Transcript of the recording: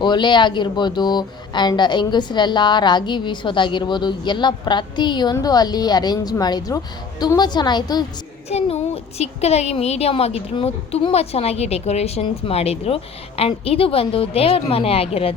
ಒಲೆ ಆಗಿರ್ಬೋದು ಆ್ಯಂಡ್ ಹೆಂಗಸರೆಲ್ಲ ರಾಗಿ ಬೀಸೋದಾಗಿರ್ಬೋದು, ಎಲ್ಲ ಪ್ರತಿಯೊಂದು ಅಲ್ಲಿ ಅರೇಂಜ್ ಮಾಡಿದರು. ತುಂಬ ಚೆನ್ನಾಗಿತ್ತು. ಕಿಚನ್ನು ಚಿಕ್ಕದಾಗಿ ಮೀಡಿಯಮ್ ಆಗಿದ್ರು ತುಂಬ ಚೆನ್ನಾಗಿ ಡೆಕೋರೇಷನ್ಸ್ ಮಾಡಿದರು. ಆ್ಯಂಡ್ ಇದು ಬಂದು ದೇವ್ರ ಮನೆ ಆಗಿರುತ್ತೆ.